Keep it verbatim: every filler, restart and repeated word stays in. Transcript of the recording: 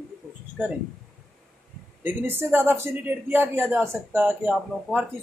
की कोशिश करेंगे। लेकिन इससे ज़्यादा फैसिलिटेट किया किया जा सकता है कि आप लोगों को हर चीज़।